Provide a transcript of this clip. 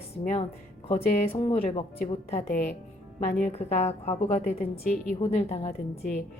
거제의 성물을 먹지 못하되 만일 그가 과부가 되든지 이혼을 당하든지.